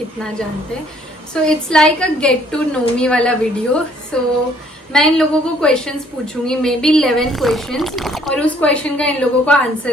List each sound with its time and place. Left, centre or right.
1.3 s a woman's voice: centre